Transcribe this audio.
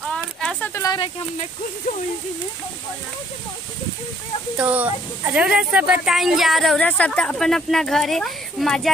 और ऐसा तो लग रहा है कि मैं कूद जाऊँ इसी में। तो रउरा सब बताएंगे यार, रउरा सब तो अपन अपना घरे मजा।